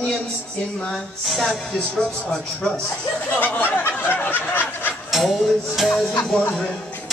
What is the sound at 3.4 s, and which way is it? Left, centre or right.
Snicker, left.